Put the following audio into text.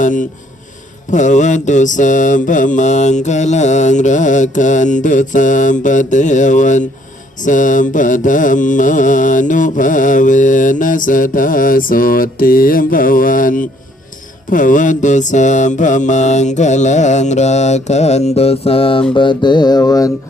Bhavatu sabbamaṅgalaṃ, rakkhantu sabbadevatā, sabbadhammānubhāvena sadā sotthī bhavantu. Bhavatu sabbamaṅgalaṃ, rakkhantu sabbadevatā,